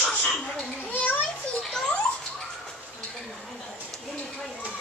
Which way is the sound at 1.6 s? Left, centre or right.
Centre.